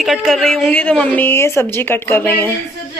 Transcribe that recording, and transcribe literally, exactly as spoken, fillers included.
Cut कर रही होंगी तो मम्मी ये सब्जी कट कर रही हैं।